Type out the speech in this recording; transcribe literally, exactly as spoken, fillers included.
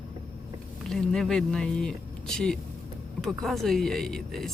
Блін, не видно її. Чи показую я її десь?